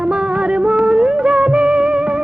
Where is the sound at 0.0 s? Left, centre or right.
Right.